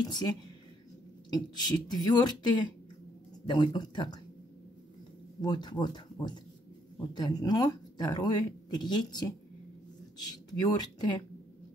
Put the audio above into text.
Четвертое. Да, вот так. Вот, вот, вот. Вот одно, второе, третье, четвертое.